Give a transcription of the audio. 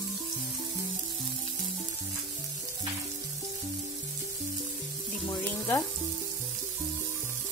The moringa.